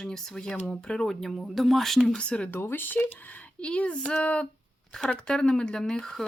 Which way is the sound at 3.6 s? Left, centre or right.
Centre.